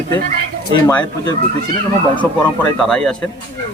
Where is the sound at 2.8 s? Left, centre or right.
Centre.